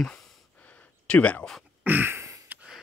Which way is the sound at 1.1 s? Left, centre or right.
Left.